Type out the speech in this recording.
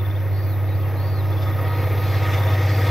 (no speech)